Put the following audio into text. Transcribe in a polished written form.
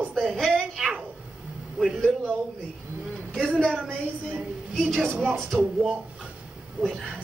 To hang out with little old me. Isn't that amazing? He just wants to walk with us.